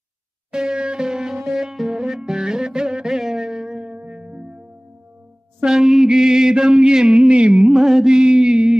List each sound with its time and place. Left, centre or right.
0.5 s music: right
3.9 s music: right
5.7 s a sound: centre; by 7.6 s right
7.6 s music: centre